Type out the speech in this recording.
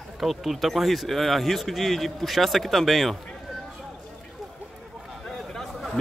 Caiu tudo, tá com risco de puxar essa aqui também, ó.